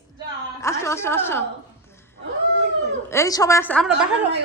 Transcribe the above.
আসো আসো আসো, এই সবাই আসছে, আমরা বাহিরে।